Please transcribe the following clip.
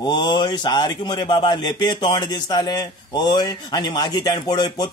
हय सारकें मरे बाबा, लेपे तोंड दिसतालें. हय, आनी मागीर तेणें पळय.